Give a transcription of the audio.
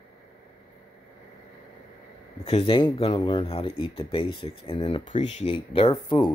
Because they ain't going to learn how to eat the basics and then appreciate their food.